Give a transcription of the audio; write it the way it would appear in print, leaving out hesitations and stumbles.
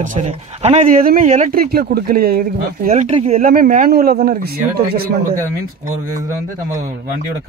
சரி. ஆனால் இது எதுவுமே எலக்ட்ரிக்ல கொடுக்கலையே. எதுக்கு எலக்ட்ரிக்? எல்லாமே மேனுவலாக தானே இருக்கு. Seat adjustment means ஒரு இதுல வந்து நம்ம வண்டியோட.